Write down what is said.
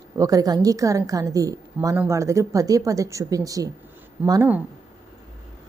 ఒకరికి అంగీకారం కానిది మనం వాళ్ళ దగ్గర పదే పదే చూపించి మనం.